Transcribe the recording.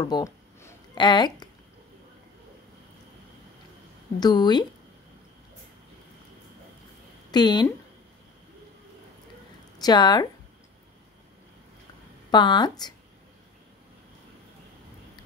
করব। 1, 2, 3, 4, 5।